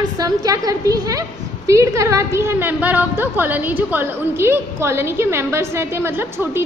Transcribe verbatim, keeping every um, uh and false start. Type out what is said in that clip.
सम क्या करती हैं? फीड करवाती है member of the colony, जो उनकी कॉलोनी के मेंबर्स रहते हैं, मतलब छोटी।